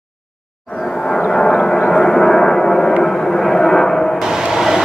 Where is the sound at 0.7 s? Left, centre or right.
Centre.